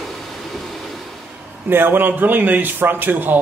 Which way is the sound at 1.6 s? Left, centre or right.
Right.